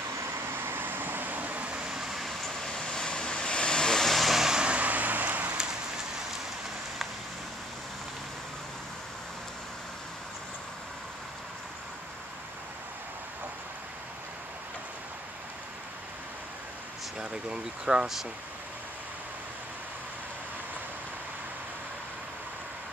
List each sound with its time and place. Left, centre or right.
0.5 s vehicle: right
1.7 s vehicle: right
2.0 s vehicle: centre
2.4 s vehicle: centre
4.6 s vehicle: right
5.6 s rain on surface: centre
17.2 s speech: centre